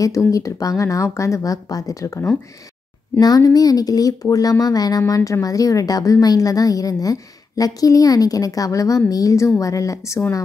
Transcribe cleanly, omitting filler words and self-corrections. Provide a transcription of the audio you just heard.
தூங்கிட்டு இருப்பாங்க, நான் உட்காந்து ஒர்க் பார்த்துட்ருக்கணும். நானுமே அன்றைக்கி லீவ் போடலாமா வேணாமான்ற மாதிரி ஒரு டபுள் மைண்டில் தான் இருந்தேன். லக்கிலி அன்றைக்கி எனக்கு அவ்வளோவா மெயில்ஸும் வரலை. ஸோ நான்